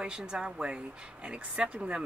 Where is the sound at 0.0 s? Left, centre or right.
Centre.